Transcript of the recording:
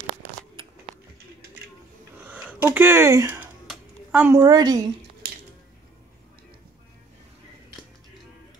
Okay, I'm ready.